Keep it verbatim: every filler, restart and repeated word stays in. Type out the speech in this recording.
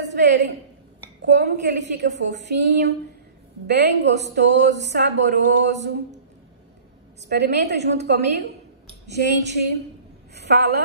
Vocês verem como que ele fica fofinho, bem gostoso, saboroso. Experimenta junto comigo. Gente, falando.